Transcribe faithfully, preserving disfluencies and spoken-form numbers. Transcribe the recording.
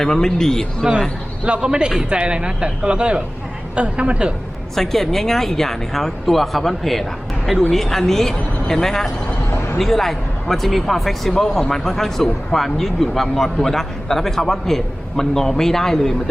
มันไม่ดีดใช่ไหม เราก็ไม่ได้เอะใจอะไรนะ แต่เราก็เลยแบบ เออช่างมันเถอะ สังเกตง่ายๆอีกอย่างหนึงครับตัว carbon plate อ่ะ ให้ดูนี้อันนี้เห็นไหมฮะ นี่คืออะไร มันจะมีความ flexible ของมันค่อนข้างสูง ความยืดหยุ่นความงอตัวได้ แต่ถ้าเป็น carbon plate มันงอไม่ได้เลยมันจะ